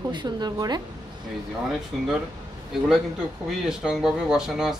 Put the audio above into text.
খুব সুন্দর করে। এই যে অনেক সুন্দর, এগুলো কিন্তু খুবই স্ট্রং ভাবে বসানো আছে।